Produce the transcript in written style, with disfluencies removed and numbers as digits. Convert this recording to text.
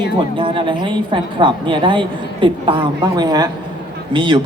มีผลงานอะไรให้แฟนคลับเนี่ยได้ติดตามบ้างไหมฮะ มีอยู่